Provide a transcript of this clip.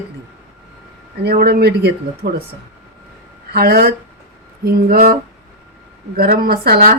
घेतली आणि एवढं मीठ घेतलं थोडंसं, हळद, हिंग, गरम मसाला.